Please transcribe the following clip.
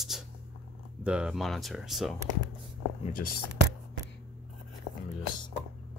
The monitor. So let me just.